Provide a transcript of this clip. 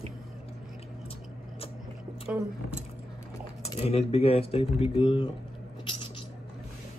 Ain't this big ass steak gonna be good?